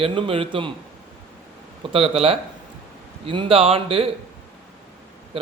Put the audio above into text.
எண்ணும் எழுத்தும் புத்தகத்தில் இந்த ஆண்டு.